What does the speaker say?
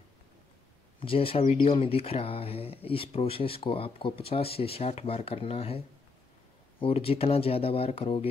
जैसा वीडियो में दिख रहा है, इस प्रोसेस को आपको 50 से 60 बार करना है और जितना ज़्यादा बार करोगे।